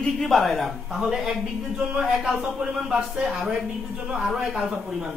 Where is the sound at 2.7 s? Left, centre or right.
Centre.